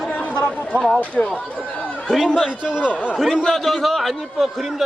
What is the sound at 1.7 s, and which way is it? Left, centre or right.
Chatter, left.